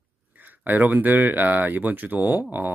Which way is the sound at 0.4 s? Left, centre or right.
Right.